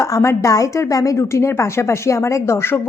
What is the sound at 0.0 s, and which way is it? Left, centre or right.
A woman's voice, left.